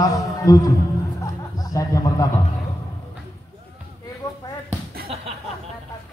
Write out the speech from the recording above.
7 set yang pertama.